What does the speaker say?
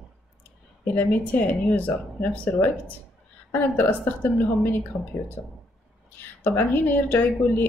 إلى 200 user في نفس الوقت، أنا أقدر أستخدم لهم mini computer. طبعا هنا يرجع يقول لي.